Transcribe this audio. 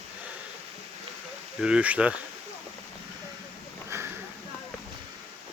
Yürüyüşle.